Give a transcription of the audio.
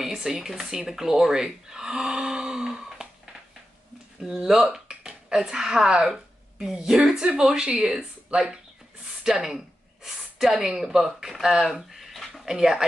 You so you can see the glory. Look at how beautiful she is. Like, stunning, stunning book. And yeah, I